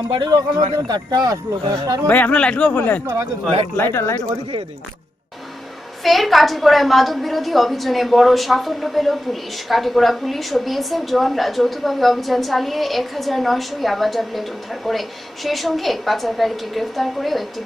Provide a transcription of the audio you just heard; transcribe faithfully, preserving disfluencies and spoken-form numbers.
বাড়ির ওখানে গাছটা আসলো। ভাই, আপনার লাইটগুলো বললেন, লাইট লাইট ওদিকে। ফের কাটিগড়ায় মাদক বিরোধী অভিযানে বড় সাফল্য পেল পুলিশ। কাটিগড়া পুলিশ ও বিএসএফ জওয়ানরা যৌথভাবে অভিযান চালিয়ে এক হাজার নয়শো ইয়াবা ট্যাবলেট উদ্ধার করে, সেই সঙ্গে এক পাচারকারীকে গ্রেফতার করে একটি।